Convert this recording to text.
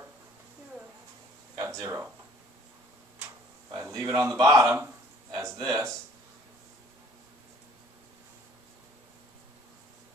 0. Got 0. If I leave it on the bottom as this,